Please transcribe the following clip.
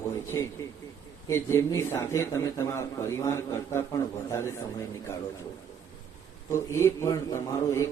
હોય છે કે જેમની સાથે તમે તમારા પરિવાર કરતા પણ વધારે સમય નીકાળો છો, તો એ પણ તમારો એક.